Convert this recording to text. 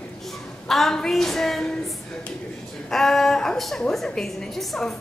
Reasons. I wish there was a reason. It just sort of.